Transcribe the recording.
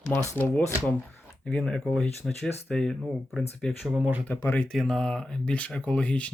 Масло воском. Він екологічно чистий. Ну, в принципі, якщо ви можете перейти на більш екологічні.